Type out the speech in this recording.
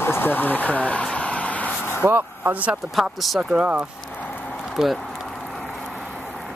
It's definitely cracked. Well, I'll just have to pop the sucker off, but.